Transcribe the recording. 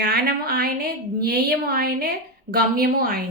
జ్ఞానము ఆయనే, జ్ఞేయము ఆయనే, గమ్యము ఆయనే.